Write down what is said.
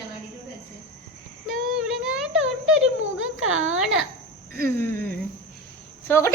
ഇവിടെ ഒരു മുഖം കാണാം. സോക്കുട്ടി.